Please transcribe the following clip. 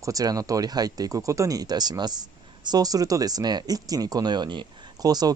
こちらの通り入っていくことにいたします。そうするとですね、一気にこのように高層。